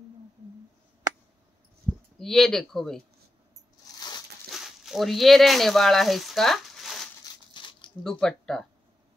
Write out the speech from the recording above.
ये देखो भाई, और ये रहने वाला है इसका दुपट्टा।